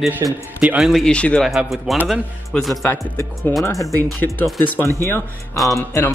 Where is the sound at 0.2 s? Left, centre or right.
Right.